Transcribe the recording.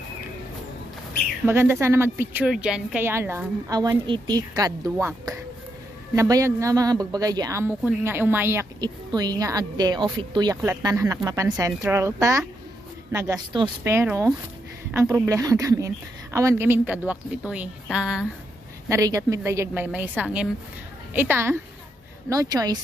Maganda sana magpicture dyan, kaya lang, awan iti kaduak. Nabayag nga mga bagbaga di amokon nga umayak itoy nga ag-day off, itoyak lattan hanak mapan Central ta nagastos. Pero, ang problema gamin, awan gamin kaduak ditoy. Ta narigat met daydiay agmaymaysa. Ngem, ita, no choice.